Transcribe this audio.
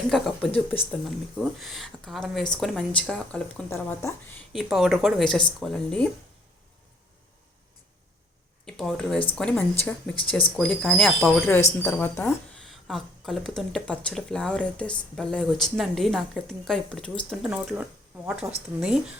ఇంకా కప్పును చూపిస్తున్నాను మీకు. ఆ కారం వేసుకొని మంచిగా కలుపుకున్న తర్వాత ఈ పౌడర్ కూడా వేసేసుకోవాలండి. ఈ పౌడర్ వేసుకొని మంచిగా మిక్స్ చేసుకోవాలి. కానీ ఆ పౌడర్ వేసిన తర్వాత ఆ కలుపుతుంటే పచ్చడి ఫ్లేవర్ అయితే భలే వచ్చిందండి. నాకైతే ఇంకా ఇప్పుడు చూస్తుంటే నోట్లో వాటర్ వస్తుంది.